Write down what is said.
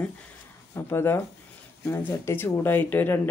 അപ്പോൾ അതാ ചട്ടി ചൂടായിട്ട് 2.